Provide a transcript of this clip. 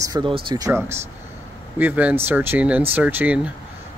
For those two trucks. We've been searching and searching.